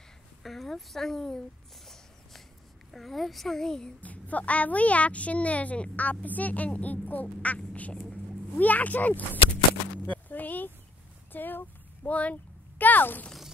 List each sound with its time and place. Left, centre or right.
0.4 s speech: centre
2.9 s speech: centre
4.0 s a woman's voice: left
10.0 s a sound: left
11.3 s speech: left